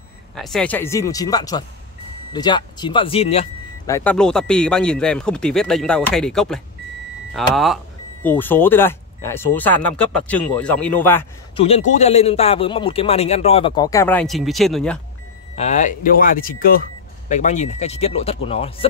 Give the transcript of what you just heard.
Đấy, xe chạy zin của 9 vạn chuẩn. Được chưa? 9 vạn zin nhá. Đấy, tablo tapi các bác nhìn xem không tì vết. Đây chúng ta có khay để cốc này. Đó, củ số từ đây. Đấy, số sàn 5 cấp đặc trưng của dòng Innova. Chủ nhân cũ thì lên chúng ta với một cái màn hình Android và có camera hành trình phía trên rồi nhá. Đấy, điều hòa thì chỉnh cơ. Đây các bác nhìn này, các chi tiết nội thất của nó rất.